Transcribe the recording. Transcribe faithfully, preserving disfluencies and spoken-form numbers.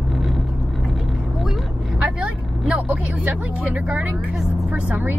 I think, well, we went I feel like, no, okay, it was definitely kindergarten because for some reason,